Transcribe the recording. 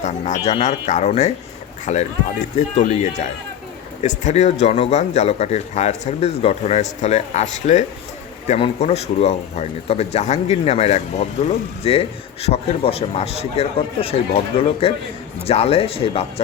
না জানার কারণে খালের পানিতে তলিয়ে যায়। স্থানীয় জনগণ ঝালকাঠির ফায়ার সার্ভিস ঘটনাস্থলে আসলে তেমন কোনো সুরাহা হয়নি। তবে জাহাঙ্গীর নামের এক ভদ্রলোক যে শখের বসে মাছ শিকার করত, সেই ভদ্রলোকের জালে সেই বাচ্চা।